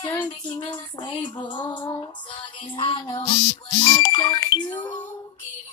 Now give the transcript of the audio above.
Able. So I guess I know what I gotta do.